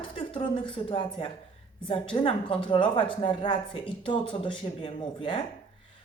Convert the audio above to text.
W tych trudnych sytuacjach zaczynam kontrolować narrację i to, co do siebie mówię.